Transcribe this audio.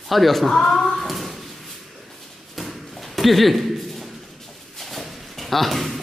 Hadi Osman. Gir gir. Ha.